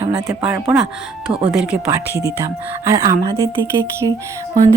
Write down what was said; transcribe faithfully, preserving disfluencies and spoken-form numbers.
সামলাতে পারবো না, তো ওদেরকে পাঠিয়ে দিতাম। আর আমাদের দিকে কি বন্ধু।